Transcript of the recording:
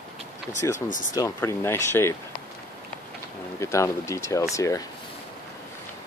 You can see this one's still in pretty nice shape. We'll get down to the details here.